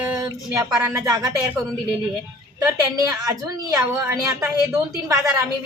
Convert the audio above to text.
व्यापाऱ्यांना जागा तयार करून दिलेली आहे, तर त्यांनी अजून यावं. आणि आता हे 2-3 बाजार आम्ही.